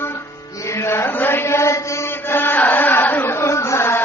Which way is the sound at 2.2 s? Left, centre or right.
Left.